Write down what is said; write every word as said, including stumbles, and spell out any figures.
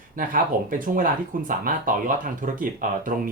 นะครับผมเป็นช่วงเวลาที่คุณสามารถต่อยอดทางธุรกิจเอ่อตรง